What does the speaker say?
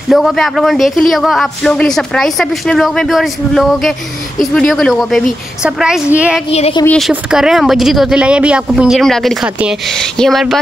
लोगों पे आप लोगों ने देख ही लिया होगा। आप लोगों के लिए सरप्राइज़ था पिछले व्लॉग में भी और इस वीडियो के लोगों पे भी। सरप्राइज़ ये है कि ये देखें भी ये शिफ्ट कर रहे हैं हम, बजरी तोते लाए हैं, अभी आपको पिंजरे में डाल के दिखाते हैं। ये हमारे पास।